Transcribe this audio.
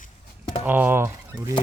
우리.